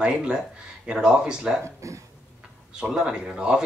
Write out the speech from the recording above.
9ல் என்னோடய ஆஃபீஸில் சொல்ல நினைக்கிறேன், என்னோட ஆஃபீஸ்.